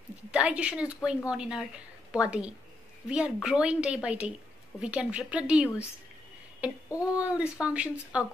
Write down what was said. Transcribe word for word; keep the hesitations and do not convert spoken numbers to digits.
Digestion is going on in our body. We are growing day by day. We can reproduce, and all these functions are